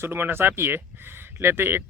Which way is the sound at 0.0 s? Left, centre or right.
Right.